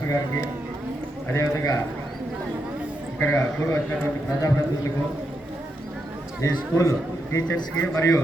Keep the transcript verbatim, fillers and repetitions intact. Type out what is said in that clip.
గారికి, అదేవిధంగా ఇక్కడ కూడి వచ్చినటువంటి ప్రజాప్రతినిధులకు, ఈ స్కూల్ టీచర్స్కి మరియు.